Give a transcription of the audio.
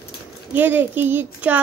ये देखिए, ये चार।